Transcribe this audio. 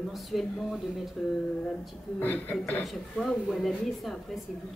Mensuellement, de mettre un petit peu de côté à chaque fois, ou à l'année, ça après c'est vous.